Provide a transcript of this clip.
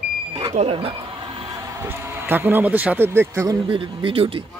Trawler না। থাকুন আমাদের সাথে, দেখতে থাকুন ভিডিওটি।